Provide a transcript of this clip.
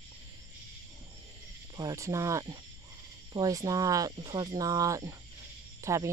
Fortunat, Poisnat, Fortunat, Tabi.